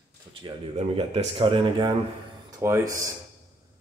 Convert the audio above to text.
That's what you gotta do. Then we got this cut in again, twice.